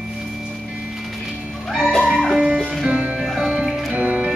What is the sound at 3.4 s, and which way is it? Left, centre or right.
Music, centre.